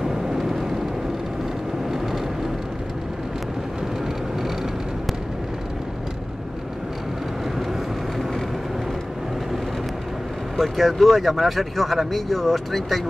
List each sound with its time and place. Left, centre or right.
0.0 s vehicle: centre
10.6 s speech: centre